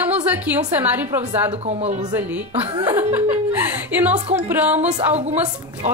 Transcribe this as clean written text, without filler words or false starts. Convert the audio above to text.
Temos aqui um cenário improvisado com uma luz ali. E nós compramos algumas...